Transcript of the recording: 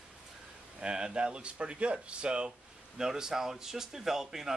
And that looks pretty good. So notice how it's just developing.